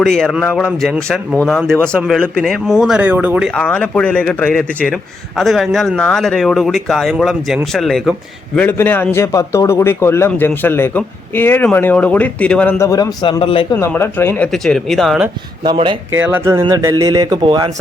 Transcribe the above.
Ernakulam junction. മൂന്നാം ദിവസം വെളുപ്പിനെ 3:30 ആലപ്പുഴയിലേക്ക് ട്രെയിൻ എത്തിച്ചേരും. അത് കഴിഞ്ഞാൽ 4:30 കായംകുളം ജംഗ്ഷനിലേക്കും വെളുപ്പിനെ 5:10 കൊല്ലം ജംഗ്ഷനിലേക്കും 7 മണിയോടുകൂടി തിരുവനന്തപുരം സെൻട്രലിലേക്കും നമ്മുടെ ട്രെയിൻ എത്തിച്ചേരും. ഇതാണ് നമ്മുടെ കേരളത്തിൽ നിന്ന് ഡൽഹിയിലേക്ക് പോകാൻ.